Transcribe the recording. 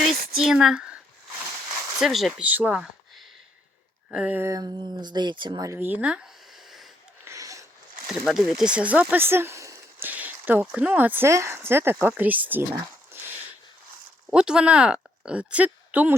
Крістіна. Це вже пішла, здається, Мальвіна. Треба дивитися записи. Так, ну а це така Крістіна. От вона, це тому,